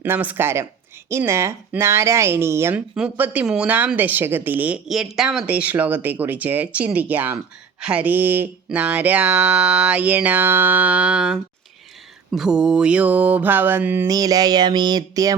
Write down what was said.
നമസ്കാരം. ഇന്ന് നാരായണീയം 33-ാം ദശകത്തിലെ 8-ാമത്തെ ശ്ലോകത്തെക്കുറിച്ച് ചിന്തിക്കാം. ഹരേ നാരായണ. ഭൂയോ ഭവന്നിലയമേത്യ.